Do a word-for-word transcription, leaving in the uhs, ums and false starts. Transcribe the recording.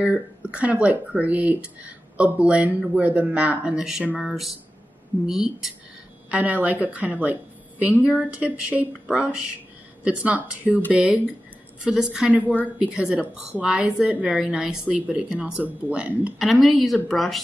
Kind of like create a blend where the matte and the shimmers meet. And I like a kind of like fingertip shaped brush that's not too big for this kind of work because it applies it very nicely, but it can also blend. And I'm gonna use a brush.